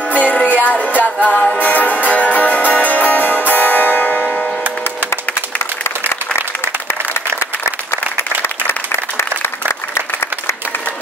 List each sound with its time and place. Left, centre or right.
0.2 s music: left
9.4 s applause: left